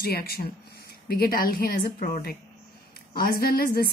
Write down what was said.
Reaction. We get alkane as a product. As well as the